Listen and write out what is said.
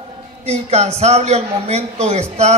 Incansable al momento de estar.